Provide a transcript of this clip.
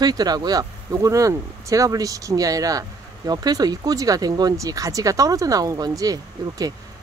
있더라고요. 요거는 제가 분리시킨 게 아니라 옆에서 잇꽂이가 된 건지 가지가 떨어져 나온 건지 이렇게.